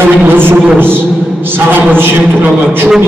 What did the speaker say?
ლოცულობს საღამოს შემთვრალა ჩუმი.